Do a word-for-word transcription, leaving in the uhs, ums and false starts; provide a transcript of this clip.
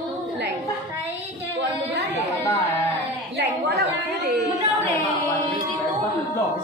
Lành. Lành quá đâu cái gì. Đâu để.